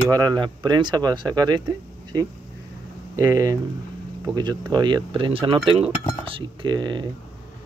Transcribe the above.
Llevar a la prensa para sacar este, ¿sí? Porque yo todavía prensa no tengo, así que.